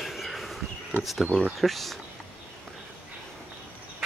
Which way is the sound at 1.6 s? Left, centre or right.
Centre.